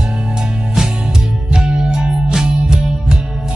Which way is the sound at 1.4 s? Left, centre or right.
Centre.